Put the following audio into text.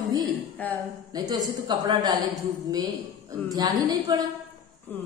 भी। नहीं तो ऐसे तो कपड़ा डाले धूप में, ध्यान ही नहीं पड़ा।